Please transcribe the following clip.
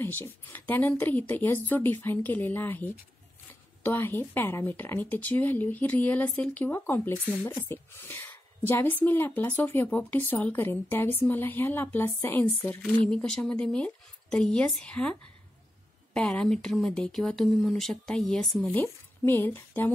पाहिजे. त्यानंतर इथं एस जो डिफाईन केलेला आहे तो आहे पॅरामीटर आणि त्याची व्हॅल्यू ही रिअल असेल किंवा कॉम्प्लेक्स नंबर असेल. ज्यावेळेस मी Laplace of f of t solve करेन, त्यावेळेस मला ह्या लॅपलासचा अँसर नेहमी कशामध्ये मिळेल? तर यस ह्या पॅरामीटरमध्ये किंवा तुम्ही म्हणू शकता यसमध्ये मिळेल. त्यामुळे.